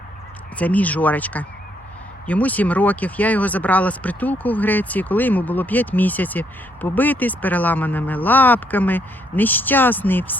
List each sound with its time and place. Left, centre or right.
0.6 s speech: centre